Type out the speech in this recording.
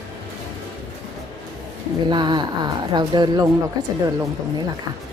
เวลาเราเดินลงเราก็จะเดินลงตรงนี้แหละค่ะ